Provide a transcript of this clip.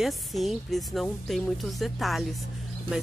É simples, não tem muitos detalhes, mas